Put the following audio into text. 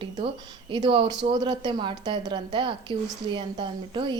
ಇದು ಅವ್ರ ಸೋದರತ್ತೆ ಮಾಡ್ತಾ ಇದ್ರಂತೆ ಅಕ್ಕಿ ಉಸ್ಲಿ ಅಂತ ಅಂದ್ಬಿಟ್ಟು.